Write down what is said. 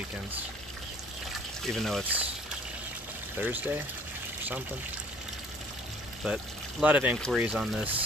Weekends, even though it's Thursday or something. But a lot of inquiries on this.